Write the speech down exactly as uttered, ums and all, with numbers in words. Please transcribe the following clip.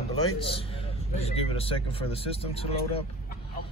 The lights. Just give it a second for the system to load up.